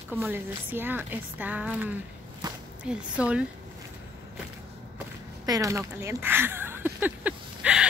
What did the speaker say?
Como les decía, está el sol, pero no calienta.